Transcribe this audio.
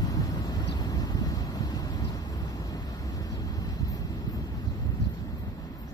(no speech)